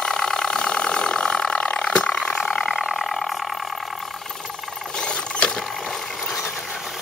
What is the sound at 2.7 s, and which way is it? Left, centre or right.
Vehicle, centre.